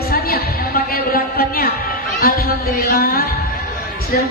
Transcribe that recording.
Ya, yang pakai belangkonnya. Alhamdulillah sudah.